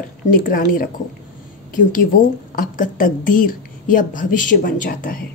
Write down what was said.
निगरानी रखो, क्योंकि वो आपका तकदीर या भविष्य बन जाता है।